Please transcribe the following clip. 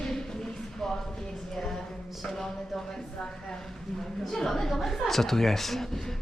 Blisko jedzie zielony domek z dachem. Zielony domek z dachem. Co tu jest?